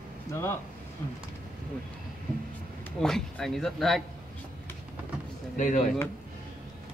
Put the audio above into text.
Đó. Ui, anh ấy rất đách. Đây rồi.